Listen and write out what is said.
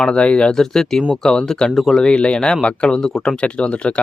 எதிர்த்து திமுக வந்து கண்டுகொள்ளவே இல்லை என மக்கள் வந்து குற்றம் சாட்டிட்டு வந்துட்டு இருக்காங்க.